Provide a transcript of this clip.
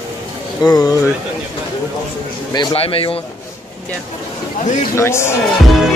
Hoi. Ben je blij mee, jongen? Ja. Nice.